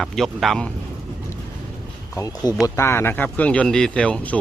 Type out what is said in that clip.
ยกดำ ของคูโบต้านะครับ เครื่องยนต์ดีเซลสูบ